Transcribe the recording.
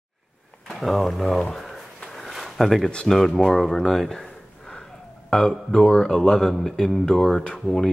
Oh no. I think it snowed more overnight. Outdoor 11, indoor 20.